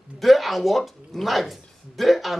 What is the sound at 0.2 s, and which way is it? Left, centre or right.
A man's voice, centre.